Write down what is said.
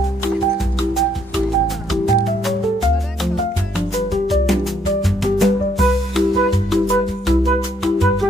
Aren kalkar mısın?